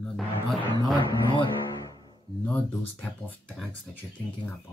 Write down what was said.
Not those type of drugs that you're thinking about.